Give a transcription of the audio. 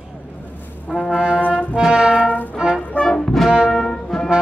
(no speech)